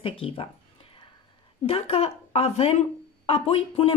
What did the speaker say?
Respectivă. Dacă avem, apoi punem